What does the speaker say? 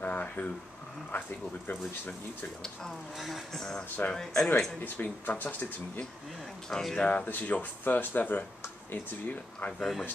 Who I think will be privileged to meet you, to be honest. Oh, that's So anyway, it's been fantastic to meet you. Yeah. Thank you. And this is your first ever interview. I very much